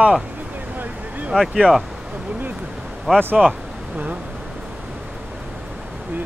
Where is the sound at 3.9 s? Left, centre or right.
Right.